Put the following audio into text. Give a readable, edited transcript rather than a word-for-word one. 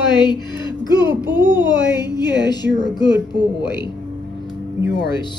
Good boy. Yes, you're a good boy. You are a